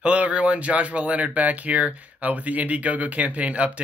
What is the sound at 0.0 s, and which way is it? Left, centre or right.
Speech, right.